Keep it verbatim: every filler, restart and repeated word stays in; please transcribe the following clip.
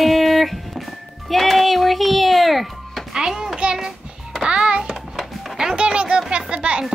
Yay, we're here. I'm gonna, uh, I'm gonna go press the button.